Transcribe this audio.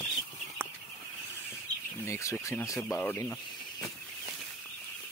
Next vaccine আছে 12 দিনত।